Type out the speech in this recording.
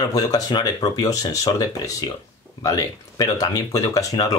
Lo puede ocasionar el propio sensor de presión, ¿vale? Pero también puede ocasionarlo